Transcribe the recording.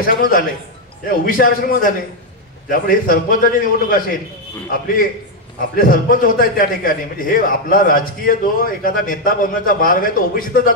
कशामुळे झाले? या ओबीसी आरक्षणामुळे झाले. त्यामुळे हे सरपंचाची निवडणूक असेल, आपले सरपंच होत आहेत त्या ठिकाणी, म्हणजे हे आपला राजकीय जो एखादा नेता बनवण्याचा मार्ग आहे तो ओबीसीतच.